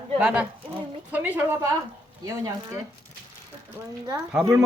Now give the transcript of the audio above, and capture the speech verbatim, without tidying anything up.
많아. 어. 소미 저리 와봐. 예원이 함께. 먼저 밥을.